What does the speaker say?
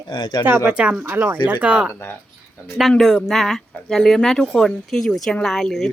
เจ้าประจำอร่อย ซื้ไป แล้วก็ ทานนะฮะอันนี้ ดั้งเดิมนะคะอย่าลืมนะทุกคนที่อยู่เชียงรายหรือ